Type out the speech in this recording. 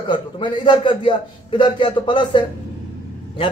कर दो, तो मैंने इधर कर दिया, इधर किया तो प्लस है, यहाँ।